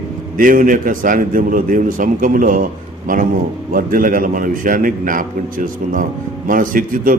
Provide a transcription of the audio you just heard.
దేవుని యొక్క సాన్నిధ్యంలో, దేవుని సముఖంలో మనము వర్ధిల్లగల మన విషయాన్ని జ్ఞాపకం చేసుకుందాం. మన శక్తితో.